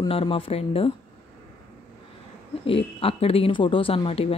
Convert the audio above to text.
ఉన్నారు మా ఫ్రెండ్. అక్కడ దిగిన ఫొటోస్ అనమాట ఇవన్నీ.